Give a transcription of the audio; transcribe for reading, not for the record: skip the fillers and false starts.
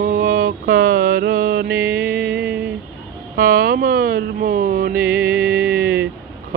অকারণে আমার মনে।